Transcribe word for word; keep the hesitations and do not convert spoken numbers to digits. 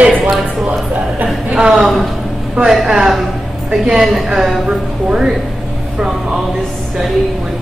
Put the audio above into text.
Is one school upset. Um, but, um, again, a report from all this study would